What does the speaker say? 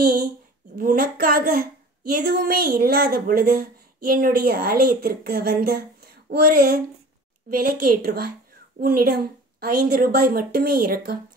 நீ உனக்காக எதுவுமே இல்லாத பொழுது என்னுடைய ஆலயத்திற்கு வந்து ஒரு விளக்கேற்றுவாய். உன்னிடம் 5 ரூபாய் மட்டுமே இருக்கும்.